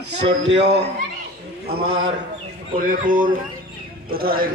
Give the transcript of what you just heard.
শ্ৰদ্ধেয় আমাৰ কলিয়াপুৰ তথা।